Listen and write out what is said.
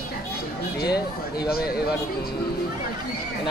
দিয়ে এইভাবে এবার।